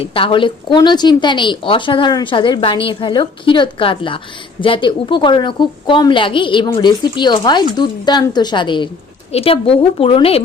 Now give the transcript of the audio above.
তাহলে কোনো চিন্তা নেই, অসাধারণ স্বাদের বানিয়ে ফেলো ক্ষীরোদ কাতলা, যাতে উপকরণও খুব কম লাগে এবং রেসিপিও হয় দুর্দান্ত স্বাদের। এটা বহু পুরনো।